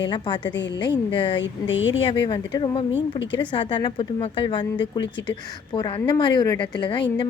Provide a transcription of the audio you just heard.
எல்லாம் பார்த்ததே இல்லை. இந்த இந்த ஏரியாவே வந்துட்டு ரொம்ப மீன் பிடிக்கிற சாதாரண பொதுமக்கள் வந்து குளிச்சுட்டு போகிற அந்த மாதிரி ஒரு இடத்துல தான் இந்த.